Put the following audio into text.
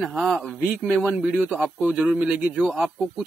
हाँ, वीक में 1 वीडियो तो आपको जरूर मिलेगी जो आपको कुछ।